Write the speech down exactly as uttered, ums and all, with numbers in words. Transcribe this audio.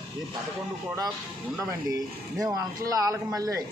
ఈ పదకొండు కూడా ఉండవండి. మేము అంటల్లో వాళ్ళకి మళ్ళీ.